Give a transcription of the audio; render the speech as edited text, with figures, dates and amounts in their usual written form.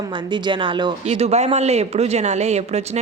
మంది జనాలు. ఈ దుబాయ్ మాల్ లో ఎప్పుడు జనాలే, ఎప్పుడు వచ్చినా.